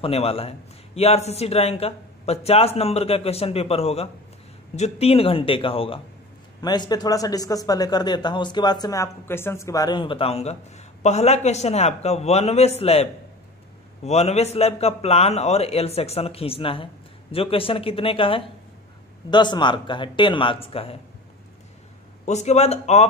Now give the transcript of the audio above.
होने वाला है। ये आरसीसी ड्राइंग का 50 नंबर का क्वेश्चन पेपर होगा जो 3 घंटे का होगा। मैं इस पर थोड़ा सा डिस्कस पहले कर देता हूँ, उसके बाद से मैं आपको क्वेश्चंस के बारे में बताऊंगा। पहला क्वेश्चन है आपका one way slab. One way slab का प्लान और एल सेक्शन खींचना है। जो क्वेश्चन कितने का है, 10 मार्क का है, 10 मार्क्स का है। उसके बाद